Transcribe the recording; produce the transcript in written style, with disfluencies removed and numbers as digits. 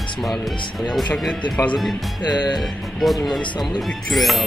ısmarlarız. Yani uçak bileti de fazla değil. Bodrum'dan İstanbul'a 3 euroya aldım.